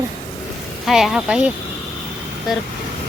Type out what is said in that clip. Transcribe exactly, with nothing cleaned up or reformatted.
हाय हा का हे तर.